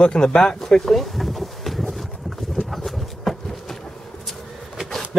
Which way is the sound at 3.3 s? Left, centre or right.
Centre.